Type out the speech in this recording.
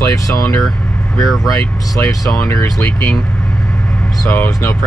Slave cylinder, rear right slave cylinder is leaking, so there's no